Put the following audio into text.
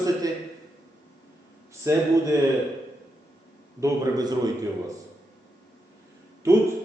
Все буде добре без ройки у вас. Тут.